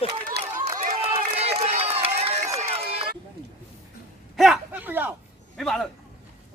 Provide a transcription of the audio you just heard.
ဟဲ့ မရ မင်းပါလို့။